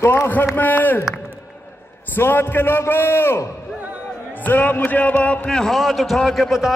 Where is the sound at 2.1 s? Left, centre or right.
Left.